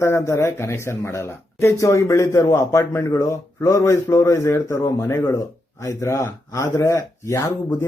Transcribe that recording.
ತಗಂತಾರೆ, connection ಮಾಡಲ್ಲ. ಯಥೇಚ್ಛವಾಗಿ ಬೆಳೀತಾ ಇರುವ ಅಪಾರ್ಟ್ಮೆಂಟ್ಗಳು, floor wise floor wise ಏರ್ತಾ ಇರುವ ಮನೆಗಳು, ಆಯ್ತಾ? ಆದ್ರೆ ಯಾರಿಗೂ ಬುದ್ಧಿ.